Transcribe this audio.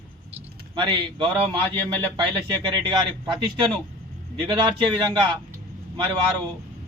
మరి గౌరవ మాజీ ఎమ్మెల్యే పైళ్ల శేఖర్ రెడ్డి గారి ప్రతిష్టను దిగజార్చే విధంగా మరి వారు.